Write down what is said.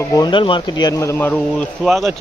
Gondal market યાર્ડમાં તમારું સ્વાગત છે.